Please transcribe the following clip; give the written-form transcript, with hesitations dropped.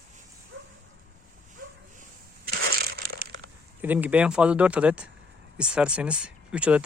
Dediğim gibi en fazla 4 adet, isterseniz 3 adet.